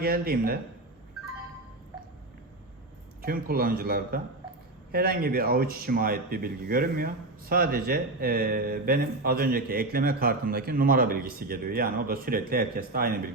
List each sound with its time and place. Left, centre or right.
0.0 s speech: right
3.2 s speech: right